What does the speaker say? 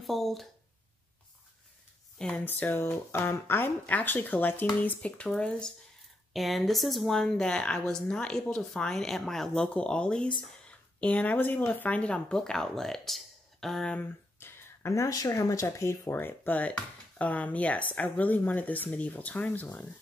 Fold. And so I'm actually collecting these Picturas, and this is one that I was not able to find at my local Ollie's, and I was able to find it on Book Outlet. I'm not sure how much I paid for it, but yes, I really wanted this Medieval Times one.